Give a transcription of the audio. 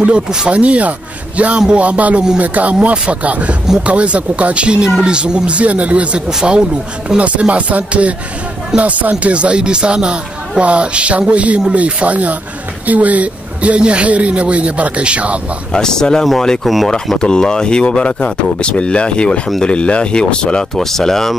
Mliotufanyia jambo ambalo mumekaa mwafaka, mukaweza kukaa chini mlizungumzia na liweze kufaulu. Tunasema asante na asante zaidi sana kwa shangwe hii mlioifanya, iwe yenye heri na wenye baraka inshallah. Assalamu alaikum warahmatullahi wabarakatuh. Bismillahi walhamdulillahi wassalatu wassalam.